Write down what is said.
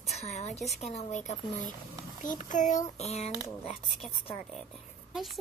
Time. I'm just gonna wake up my baby girl and let's get started. Hi.